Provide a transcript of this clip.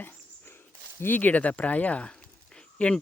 ಈ ಗಿಡದ ಪ್ರಾಯ 8.